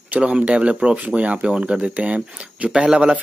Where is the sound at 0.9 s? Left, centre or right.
Right.